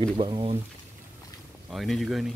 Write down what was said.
Dibangun. Oh, ini juga ini.